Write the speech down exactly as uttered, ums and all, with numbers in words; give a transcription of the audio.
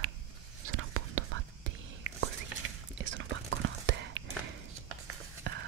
Sono appunto fatti così e sono banconote. Eh,